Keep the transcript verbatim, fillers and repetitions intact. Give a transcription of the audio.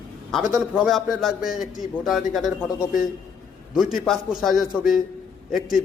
আবেদন ফর্মে আপনার লাগবে একটি ভোটার আইডি কার্ডের ফটোকপি, দুইটি পাসপোর্ট সাইজের ছবি, একটি।